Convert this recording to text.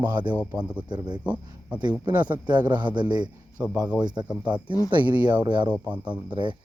ಮಹಾದೇವಪ್ಪ ಅಂತ ಗೊತ್ತಿರಬೇಕು. ಮತ್ತು ಉಪ್ಪಿನ ಸತ್ಯಾಗ್ರಹದಲ್ಲಿ ಭಾಗವಹಿಸ್ತಕ್ಕಂಥ ಅತ್ಯಂತ ಹಿರಿಯವರು ಯಾರಪ್ಪ ಅಂತಂದರೆ.